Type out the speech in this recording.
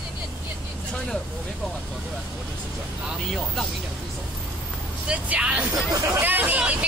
穿了我没办法转过来，我就是转。你哦，让你两只手。真假的？那你。